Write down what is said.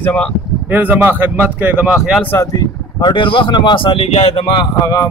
زما ډېر زما خدمت کوي، زما خیال ساتي او ډېر وخت نه ما سره لګیا دی، زما هغه.